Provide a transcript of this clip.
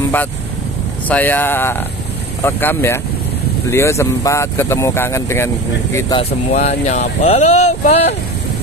Sempat saya rekam ya. Beliau sempat ketemu kangen dengan kita semuanya. Halo, Pak.